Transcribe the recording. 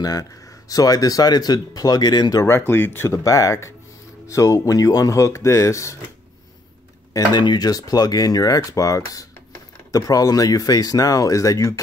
That. So I decided to plug it in directly to the back. So when you unhook this and then you just plug in your Xbox, the problem that you face now is that you